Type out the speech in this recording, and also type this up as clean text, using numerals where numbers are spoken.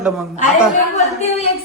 अरे मग आता मैं बोलती हूँ एक.